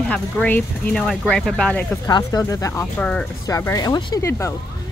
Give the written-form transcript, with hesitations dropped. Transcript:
Have a grape. You know, I gripe about it because Costco doesn't offer strawberry. I wish they did both.